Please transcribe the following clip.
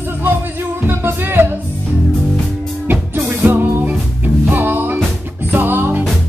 As long as you remember this. Do it long, hard, soft.